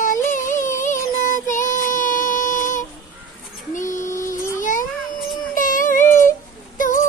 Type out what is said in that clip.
നീ എന്റെ.